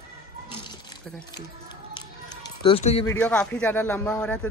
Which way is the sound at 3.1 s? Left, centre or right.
Centre.